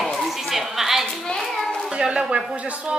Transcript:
谢谢妈妈，爱你。要来外婆去耍。